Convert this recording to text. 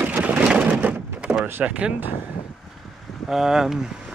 for a second.